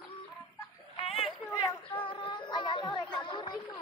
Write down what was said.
Ada.